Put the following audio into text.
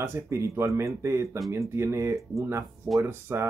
Espiritualmente también tiene una fuerza.